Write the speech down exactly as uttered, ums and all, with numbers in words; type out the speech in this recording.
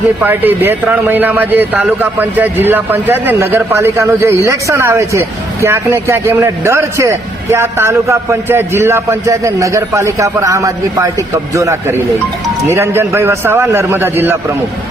Party બે ત્રણ મહિનામાં જે તાલુકા પંચાયત, જિલ્લા પંચાયત ને નગરપાલિકાનું જે ઇલેક્શન આવે છે, ક્યાંક ને ક્યાંક એમને ડર છે કે આ તાલુકા પંચાયત, જિલ્લા પંચાયત ને નગરપાલિકા પર આમ આદમી પાર્ટી કબજો ના કરી લે. નિરંજનભાઈ વસાવા, નર્મદા જિલ્લા પ્રમુખ.